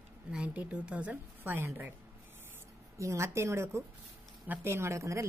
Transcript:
92,500. ಈಗ ಮತ್ತೇನು ಮಾಡಬೇಕು? ಮತ್ತೇನು ಮಾಡ್ಬೇಕಂದ್ರೆ.